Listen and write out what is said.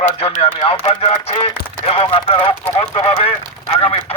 করার জন্য আমি আহ্বান জানাচ্ছি এবং আপনারা ঐক্যবদ্ধভাবে আগামী।